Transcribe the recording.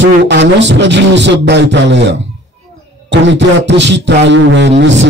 Sou anons Frè Jimmy sot bay talè a, komite a te chita yo wè.